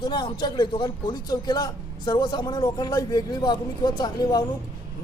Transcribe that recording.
नाही, आमच्याकडे येतो, कारण पोलीस चौकीला सर्वसामान्य लोकांना वेगळी वागणूक किंवा चांगली वागणूक.